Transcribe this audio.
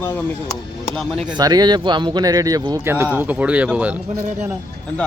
మీకు ఊర్లో అమ్మనే కదా. సరిగా చెప్పు, అమ్ముకునే రేటు చెప్పు. ఊకెందుకు ఊక పొడుగు చెప్పు బదులు. అమ్ముకునే రేటేనా? ఎంత?